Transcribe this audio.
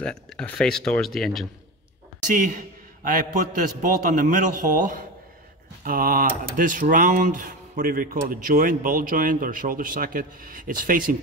That face towards the engine. See, I put this bolt on the middle hole. This round, whatever you call the joint, ball joint or shoulder socket, it's facing